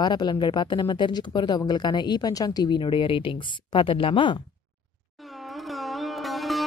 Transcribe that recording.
வார பலன்கள் பார்த்து நம்ம தெரிஞ்சுக்க போகிறது அவங்களுக்கான இ பஞ்சாங் டிவியினுடைய ரேட்டிங்ஸ் பார்த்துடலாமா?